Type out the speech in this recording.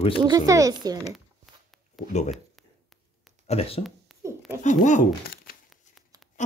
In questa versione. Dove? Adesso? Sì. Ah, wow!